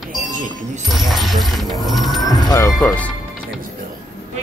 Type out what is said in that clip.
Hey, Angie, can you say happy birthday to my buddy? Oh, of course. His name is Bill.